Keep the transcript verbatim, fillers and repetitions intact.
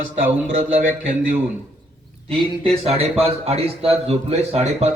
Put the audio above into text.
वाजता उमरदला व्याख्यान देऊन तीन ते साडेपाच, अडीच तास झोपलोय, साडेपाच.